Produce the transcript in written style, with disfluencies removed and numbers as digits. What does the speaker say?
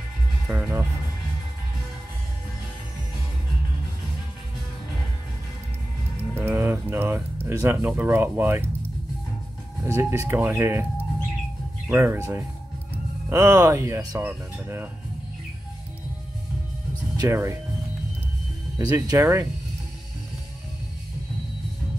Fair enough. No. Is that not the right way? Is it this guy here? Where is he? Ah, yes, I remember now. It's Jerry. Is it Jerry?